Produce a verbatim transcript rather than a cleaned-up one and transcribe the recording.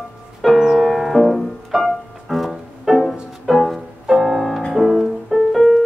(no speech)